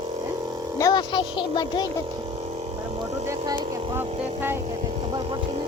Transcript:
દવા થાય છે એ બધુંય દેખાય. મારે મોઢું દેખાય કે પગ દેખાય કે કઈ ખબર પડતી નથી.